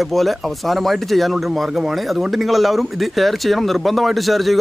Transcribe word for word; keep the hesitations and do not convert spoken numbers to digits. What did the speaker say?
പോലെ അവസാനമായിട്ട് ചെയ്യാനുള്ളൊരു മാർഗ്ഗമാണ്. അതുകൊണ്ട് നിങ്ങളെല്ലാവരും ഇത് ഷെയർ ചെയ്യണം, നിർബന്ധമായിട്ട് ഷെയർ ചെയ്യുക.